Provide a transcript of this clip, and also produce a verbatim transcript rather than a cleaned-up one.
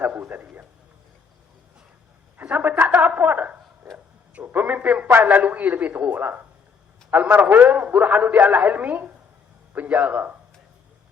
Sabu tadi ya. Sampai tak ada apa dah. Ya. Pemimpin P A S lalui lebih teruk lah. Almarhum Burhanuddin Al-Hilmi, penjara.